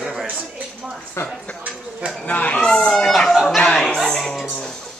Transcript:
Anyways. Nice. Nice.